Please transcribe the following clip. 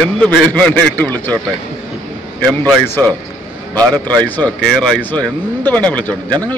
എന്ത് പേര് വേണേ ഇട്ട് വിളിച്ചോട്ടെ, എം റൈസോ ഭാരത് റൈസോ കെ റൈസോ എന്ത് വേണേ വിളിച്ചോട്ടെ, ജനങ്ങൾ.